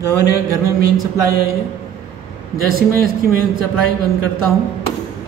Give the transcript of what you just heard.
जो हमारे घर में मेन सप्लाई आई है, जैसे मैं इसकी मेन सप्लाई बंद करता हूँ।